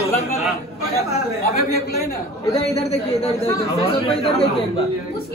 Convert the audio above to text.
इधर इधर देखिए, इधर इधर इधर सबको इधर देखिए एक बार।